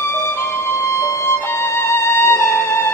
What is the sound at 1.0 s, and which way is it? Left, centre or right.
Music, left.